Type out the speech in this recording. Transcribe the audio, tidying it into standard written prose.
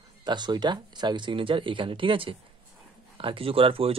তার সইটা, সিগনেচার এখানে, ঠিক আছে? আর কিছু করার প্রয়োজন।